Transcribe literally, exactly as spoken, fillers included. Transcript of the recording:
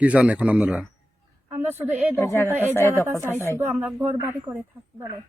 কি চান এখন আপনারা? আমরা শুধু এই দখলটা, এই জায়গাটা চাই, দখলটা জায়গাটা চাই, চাই। শুধু আমরা ঘর বাড়ি করে থাকতে।